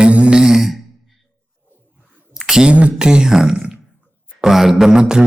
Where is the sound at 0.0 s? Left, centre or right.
Right.